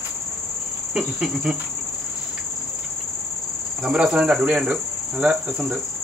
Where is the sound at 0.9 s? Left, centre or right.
Centre.